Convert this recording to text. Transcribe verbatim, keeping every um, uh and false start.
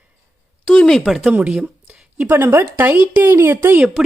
தூய்மைப்படுத்த முடியும். இப்போ நம்ம டைட்டேனியத்தை எப்படி